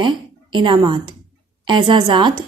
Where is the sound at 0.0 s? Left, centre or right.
Centre.